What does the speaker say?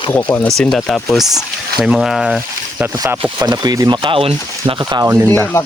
Kukuha na sinda, tapos may mga natatapok pa na pwede makaon, nakakaon ninda.